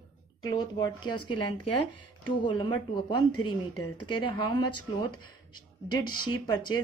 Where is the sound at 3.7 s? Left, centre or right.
Left.